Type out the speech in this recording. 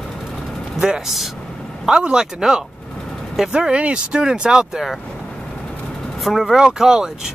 This. I would like to know if there are any students out there from Navarro College.